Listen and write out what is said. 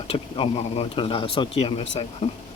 ထပ်ပြီးအောင်မအောင်တော့ကျွန်တော်ဒါစောင့်ကြည့်ရမယ့် site ပါနော်။